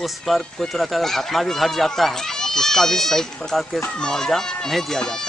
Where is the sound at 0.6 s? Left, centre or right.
Centre.